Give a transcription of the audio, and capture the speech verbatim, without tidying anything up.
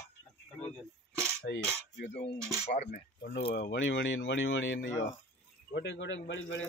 सही है। ये तो बाहर में। वणी वणी वणी वणी नहीं हो। गोटे गोटे बड़ी बड़ी।